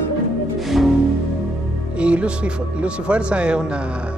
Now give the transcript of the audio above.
Y Luz y Fuerza es una